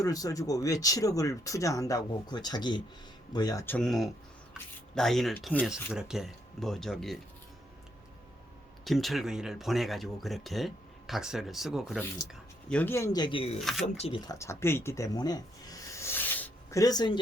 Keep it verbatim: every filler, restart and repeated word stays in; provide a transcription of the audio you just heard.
를 써주고 왜 칠억을 투자한다고 그 자기 뭐야 정무 라인을 통해서 그렇게 뭐 저기 김철근이를 보내가지고 그렇게 각서를 쓰고 그럽니까? 여기에 이제 그 흠집이 다 잡혀 있기 때문에 그래서 이제.